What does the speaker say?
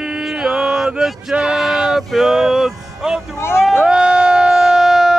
Are the champions of the world!